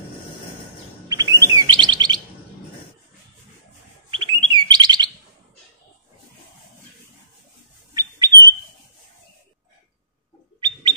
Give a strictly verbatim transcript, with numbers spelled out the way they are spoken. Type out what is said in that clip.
(no speech)